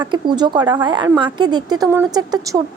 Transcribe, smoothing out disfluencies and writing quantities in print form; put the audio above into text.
মাকে পুজো করা হয়। আর মাকে দেখতে তো মনে হচ্ছে একটা ছোট্ট।